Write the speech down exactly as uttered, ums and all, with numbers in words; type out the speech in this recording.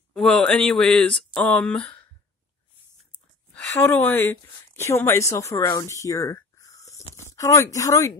Well, anyways, um, how do I kill myself around here? How do I, how do I